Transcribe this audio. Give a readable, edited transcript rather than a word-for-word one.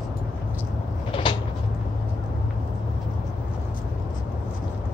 (no speech)